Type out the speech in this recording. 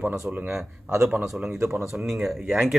பண்ண சொல்லுங்கள், அதை பண்ண சொல்லுங்கள், இதை பண்ண சொல்லுங்கள். நீங்கள் என்கிட்ட.